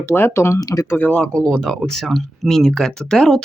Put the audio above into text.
Триплетом відповіла колода, оця Mini Cat Tarot.